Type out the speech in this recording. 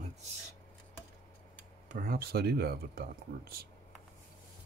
It's perhaps I do have it backwards.